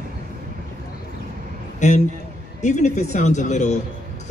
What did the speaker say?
And even if it sounds a little